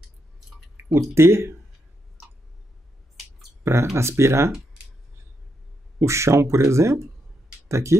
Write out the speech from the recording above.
O T para aspirar o chão, por exemplo, tá aqui.